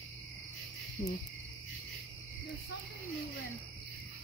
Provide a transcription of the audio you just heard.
There's something moving.